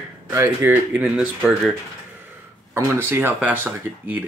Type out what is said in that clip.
Right here eating this burger. I'm gonna see how fast I can eat it.